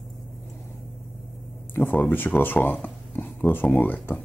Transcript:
La forbice con la sua molletta.